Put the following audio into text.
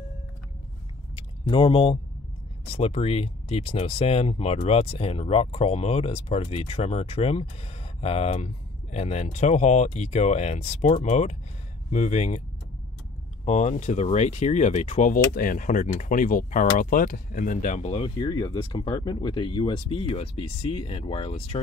Normal, slippery, deep snow sand, mud ruts, and rock crawl mode as part of the Tremor trim. And then tow haul, eco, and sport mode. Moving on to the right here, you have a 12 volt and 120 volt power outlet. And then down below here, you have this compartment with a USB, USB-C, and wireless charging.